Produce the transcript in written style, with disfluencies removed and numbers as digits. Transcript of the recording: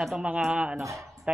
Itong mga ano.